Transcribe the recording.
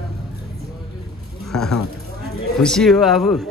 खुसी हो आफू।